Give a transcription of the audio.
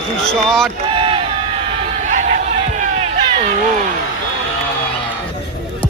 Shot.